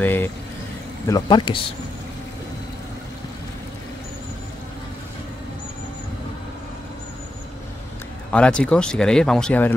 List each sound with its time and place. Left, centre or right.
0.0 s speech: centre
8.3 s speech: centre